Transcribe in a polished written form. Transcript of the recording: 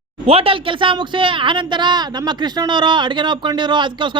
Hotel ಕೆಲಸ ಮುಗಿಸಿ ಆನಂತರ ನಮ್ಮ ಕೃಷ್ಣಣ್ಣವರು ಅಡುಗೆನ ಒಪ್ಕೊಂಡಿದ್ರು. ಅದಕ್ಕೋಸ್ಕರ.